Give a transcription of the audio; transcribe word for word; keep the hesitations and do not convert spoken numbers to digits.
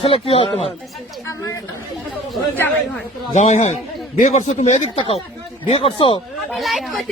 ছেলে কি হয় তোমার? জামাই হয়। বিয়ে করছো তুমি? এদিক তাকাও, বিয়ে করছো?